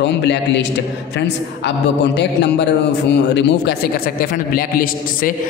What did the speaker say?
From black list. Friends, आप contact number remove कैसे कर सकते हैं friends black list से?